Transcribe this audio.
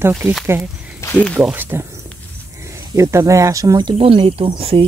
O que quer e gosta. Eu também acho muito bonito um sítio.